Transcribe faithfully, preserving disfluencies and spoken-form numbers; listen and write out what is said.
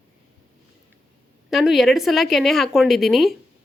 ನಾನು ಎರಡು ಸಲ ಕೆನೆ ಹಾಕ್ಕೊಂಡಿದ್ದೀನಿ.